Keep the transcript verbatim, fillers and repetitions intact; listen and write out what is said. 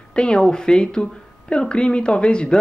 Tenha-o feito pelo crime talvez de dano.